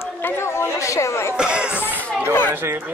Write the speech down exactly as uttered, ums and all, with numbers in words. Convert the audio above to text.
I don't want to show my face. You don't want to show your face?